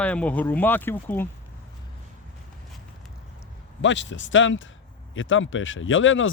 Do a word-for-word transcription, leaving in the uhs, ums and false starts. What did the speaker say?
Маємо гору Маківку. Бачите, стенд, і там пише: "Ялина.